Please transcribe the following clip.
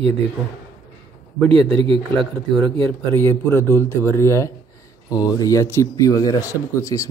ये देखो बढ़िया तरीके की कलाकृति हो रखी है, पर ये पूरा धूल से भर रहा है। और यह चिप्पी वगैरह सब कुछ इस।